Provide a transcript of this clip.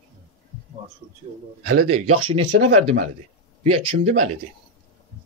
Marşrut yolları. Hələ deyil. Yaxşı, neçə nəfər deməlidir? Və ya kim deməlidir?